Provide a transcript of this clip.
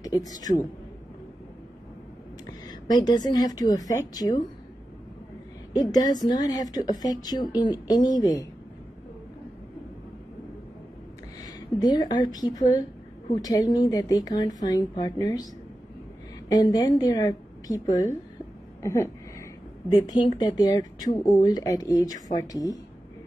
It's true. But it doesn't have to affect you. It does not have to affect you in any way. There are people who tell me that they can't find partners. And then there are people, they think that they are too old at age 40.